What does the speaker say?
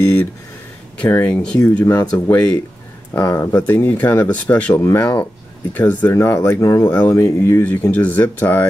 Carrying huge amounts of weight, but they need kind of a special mount because they're not like normal Elemnt you use. You can just zip tie.